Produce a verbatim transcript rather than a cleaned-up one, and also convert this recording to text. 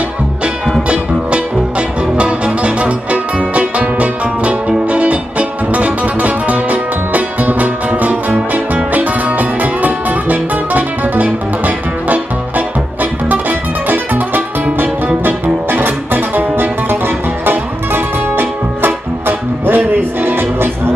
Me dicen los